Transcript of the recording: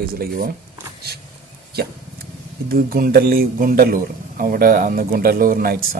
പേജിലേക്ക് പോകും. ഇത് ഗുണ്ടല്ലൂർ, അവിടെ അന്ന് ഗുണ്ടല്ലൂർ നൈറ്റ്സ്.